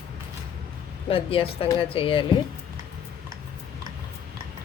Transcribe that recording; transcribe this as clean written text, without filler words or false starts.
మధ్యస్థంగా చేయాలి.